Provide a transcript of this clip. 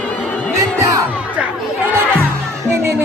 นินจา นี่